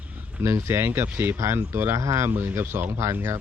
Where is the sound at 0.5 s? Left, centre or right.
Right.